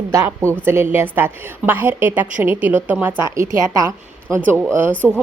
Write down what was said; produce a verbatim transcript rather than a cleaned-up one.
सुद्धा पोहोचलेले असतात. बाहेर येता क्षणी तिलोत्तमाचा इथे आता जो सोहम.